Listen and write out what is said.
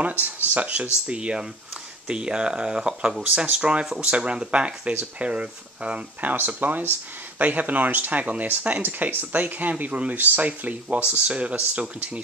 On it, such as the Hotpluggable SAS drive. Also around the back there's a pair of power supplies. They have an orange tag on there, so that indicates that they can be removed safely whilst the server still continues.